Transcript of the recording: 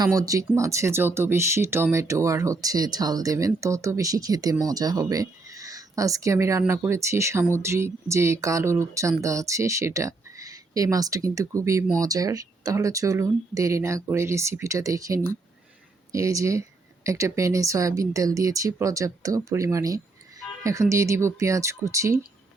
সামুদ্রিক মাছে যত বেশি টমেটো আর হচ্ছে ঝাল দেবেন তত বেশি খেতে মজা হবে। আজকে আমি রান্না করেছি সামুদ্রিক যে কালো রূপচাঁদা আছে সেটা। এই মাছটা কিন্তু খুবই মজার। তাহলে চলুন দেরি না করে রেসিপিটা দেখে নিই। এই যে একটা প্যানে সয়াবিন তেল দিয়েছি পর্যাপ্ত পরিমাণে। এখন দিয়ে দিব পেঁয়াজ কুচি।